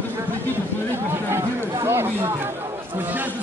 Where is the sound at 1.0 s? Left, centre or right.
Right.